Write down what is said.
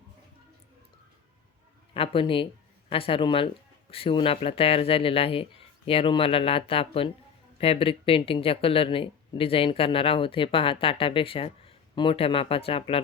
आपण हे असा रुमाल शिवून आपला तयार झालेला आहे. या रुमालाला आता आपण फॅब्रिक पेंटिंगच्या कलरने डिझाईन करणार आहोत. हे पहा, ताटापेक्षा मोठ्या मापाचा आपला.